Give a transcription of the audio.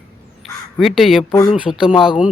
வீட்டை எப்பொழுதும் சுத்தமாகவும்.